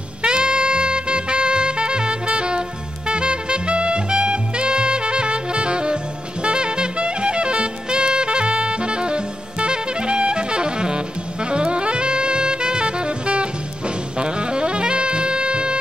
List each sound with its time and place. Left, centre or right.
0.2 s music: right
11.5 s saxophone: right